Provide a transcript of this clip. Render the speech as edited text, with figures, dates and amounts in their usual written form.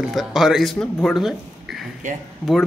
और इसमें बोर्ड में क्या? बोर्ड।